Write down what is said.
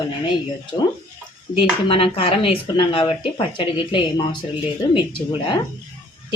వేయచ్చు. దీనికి మనం కారం వేసుకున్నాం కాబట్టి పచ్చడి గిట్ల ఏం అవసరం లేదు. మిర్చి కూడా.